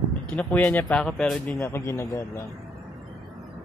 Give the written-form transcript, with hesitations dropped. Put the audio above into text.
Kinukuya niya pa ako pero hindi niya ako ginagalaw.